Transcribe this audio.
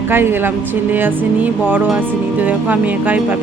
একাই গেলাম, ছেলে আসেনি, বড় আসেনি। তো দেখো আমি একাই।